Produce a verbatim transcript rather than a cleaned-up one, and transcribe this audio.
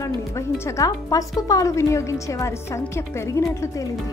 నిర్వహించగా పసుపు పాలు వినియోగించే వారి సంఖ్య పెరిగినట్లు తేలింది.